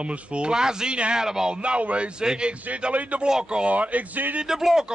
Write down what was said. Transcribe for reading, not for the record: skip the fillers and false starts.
Amersfoort. Klazien Herman, nou mensen, ik zit al in de blokken hoor. Ik zit in de blokken.